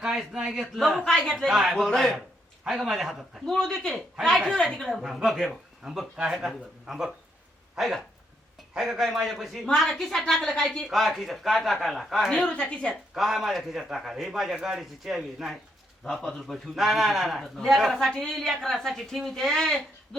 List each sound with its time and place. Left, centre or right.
0.0 s a man's voice: centre
12.3 s a woman's voice: centre
13.1 s a man's voice: centre